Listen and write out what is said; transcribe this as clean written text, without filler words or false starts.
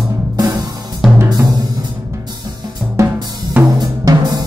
(no speech)